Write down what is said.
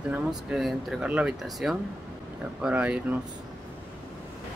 Tenemos que entregar la habitación ya para irnos.